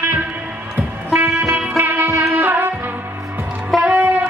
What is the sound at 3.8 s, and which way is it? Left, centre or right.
Music, right.